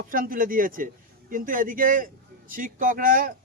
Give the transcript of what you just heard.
Option তুলে দিয়েছে, কিন্তু এদিকে শিক্ষকরা।